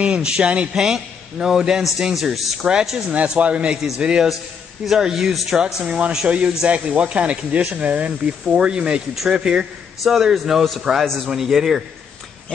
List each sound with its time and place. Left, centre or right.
0.0 s a man's voice: right; by 2.6 s centre
2.6 s a man's voice: centre
3.1 s speech: right
3.7 s a man's voice: centre
5.9 s a man's voice: right
10.0 s a man's voice: centre